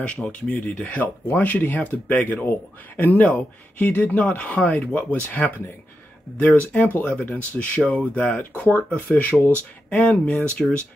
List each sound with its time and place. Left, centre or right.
0.0 s speech: centre